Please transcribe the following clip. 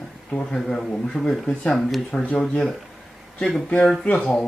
多出来一个，我们是为了跟下面这圈交接的，这个边儿最好。